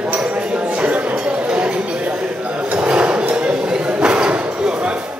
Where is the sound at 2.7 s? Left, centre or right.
Right.